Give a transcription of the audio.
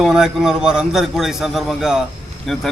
నాయకులు ఉన్నారు. వారందరికీ కూడా ఈ సందర్భంగా నేను.